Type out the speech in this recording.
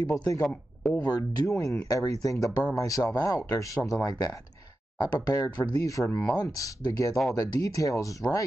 People think I'm overdoing everything to burn myself out or something like that. I prepared for these for months to get all the details right.